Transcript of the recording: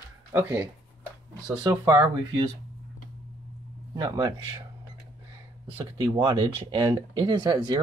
Okay, so far we've used not much. Let's look at the wattage, and it is at 0